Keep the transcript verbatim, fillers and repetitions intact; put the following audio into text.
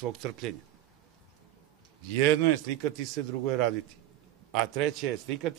Svog crpljenja. Jedno je slikati se, drugo je raditi. A treće je slikati.